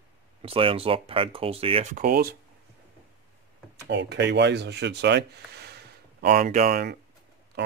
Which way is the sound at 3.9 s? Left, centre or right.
Right.